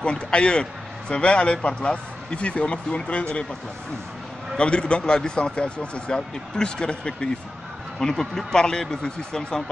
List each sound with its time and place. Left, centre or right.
0.0 s a man's voice: left
4.6 s a man's voice: centre
8.0 s speech: centre